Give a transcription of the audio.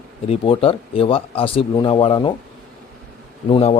Reporter એવા આસિફ લુણાવાડાનો લુણાવાડા.